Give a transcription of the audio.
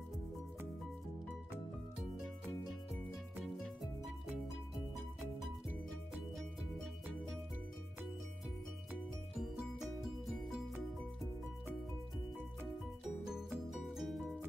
(no speech)